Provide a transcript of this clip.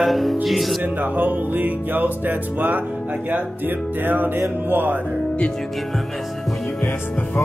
Jesus and the Holy Ghost, that's why I got dipped down in water. Did you get my message? When you answer the phone.